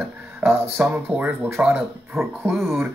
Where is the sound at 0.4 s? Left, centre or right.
Right.